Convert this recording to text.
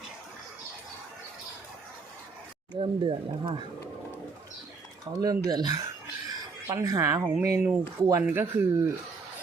เริ่มเดือดแล้วค่ะ เขาเริ่มเดือดแล้ว ปัญหาของเมนูกวนก็คือ